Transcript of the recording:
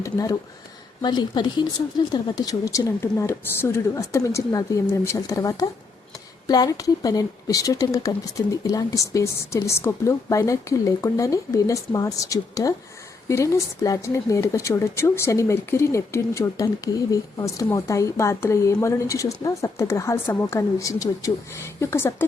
అంటున్నారు. మళ్ళీ 15 సంవత్సరాల తర్వాత చూడొచ్చని అంటున్నారు. సూర్యుడు అస్తమించిన 48 నిమిషాల తర్వాత ప్లానెటరీ పెనెంట్ విస్తృతంగా కనిపిస్తుంది. ఇలాంటి స్పేస్ టెలిస్కోప్లో బైనాక్యుల్ లేకుండానే వీనస్, మార్స్, జూపిటర్, యురేనస్ ప్లాటిని నేరుగా చూడొచ్చు. శని, మెర్క్యూరీ, నెప్ట్యూన్ చూడటానికి ఇవి అవసరమవుతాయి. భారత్లో ఏ మూల నుంచి చూసినా సప్తగ్రహాల సమూహాన్ని వీక్షించవచ్చు. ఈ యొక్క సప్త